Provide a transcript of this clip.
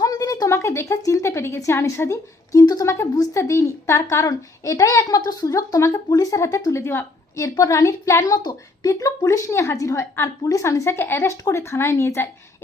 প্রথম দিনই তোমাকে দেখে চিনতে পেরে গেছি আনিশাদি, কিন্তু তোমাকে বুঝতে দিইনি, তার কারণ এটাই একমাত্র সুযোগ তোমাকে পুলিশের হাতে তুলে দেওয়া। এরপর রানীর প্ল্যান মতো পিকলু পুলিশ নিয়ে হাজির হয় আর পুলিশ আনিশাকে অ্যারেস্ট করে থানায় নিয়ে যায়।